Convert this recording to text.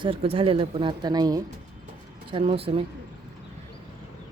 सारखं झालेलं, पण आता नाही आहे. छान मोसम आहे.